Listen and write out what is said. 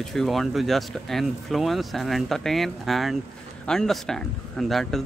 Which we want to just influence and entertain and understand, and that is.